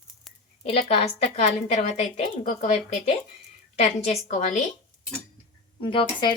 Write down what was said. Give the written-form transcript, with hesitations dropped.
ఇలా కాస్త కాలిన తర్వాత అయితే ఇంకొక వైపుకి అయితే టర్న్ చేసుకోవాలి. ఇంకొక సైడ్.